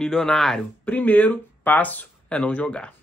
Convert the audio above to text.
Milionário. Primeiro passo é não jogar.